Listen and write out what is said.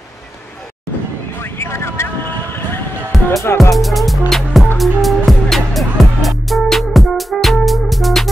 That's not locked up.